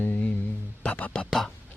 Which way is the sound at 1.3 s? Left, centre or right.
Centre.